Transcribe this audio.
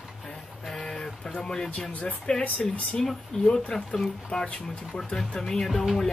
Né, para dar uma olhadinha nos FPS ali em cima. E outra parte muito importante também é dar uma olhada.